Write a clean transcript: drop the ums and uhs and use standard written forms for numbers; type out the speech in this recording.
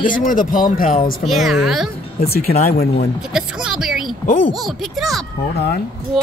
This is one of the Pom Pals from earlier. Let's see, can I win one? Get the strawberry. Oh. Whoa, it picked it up. Hold on.